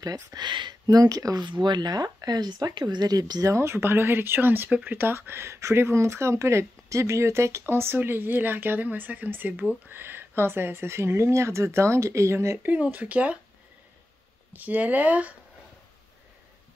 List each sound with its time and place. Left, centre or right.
0.3 s speech: right
3.5 s speech: right
12.6 s speech: right
14.5 s speech: right